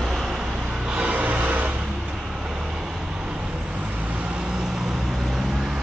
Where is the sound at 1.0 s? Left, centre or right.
Right.